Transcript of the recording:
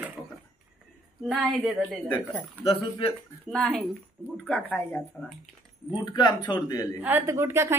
नहीं, दे दो, दे दो। देखा, 10 रुपये। नहीं। गुटखा खाए जात हवा। गुटखा हम छोड़ दिए। अरे तो गुटखा खाई।